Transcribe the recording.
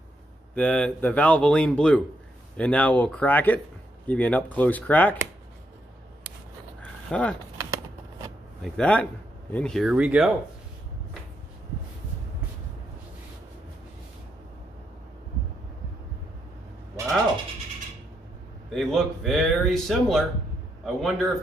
The Valvoline Blue. And now we'll crack it, give you an up-close crack. Huh. Like that. And here we go. Wow. They look very similar. I wonder if